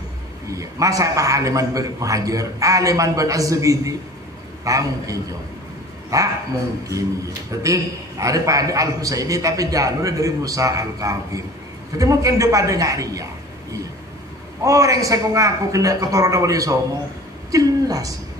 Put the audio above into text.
Iyâ. Masa' pas alèman bân Ibnu Hajar, alèman bân Az-Zabidi? Ta' mungkin, Cong. Ta' mungkin, iyâ. Dhâddhi, arè padâ Al-Husaini, tapè jalurnya dari Musa Al-Kadhim. Dhâddhi mungkin dâ' padâ nga' rèya. Iyâ. Orèng sè ngako ghellâ' keturunan Wali Songo, jelas.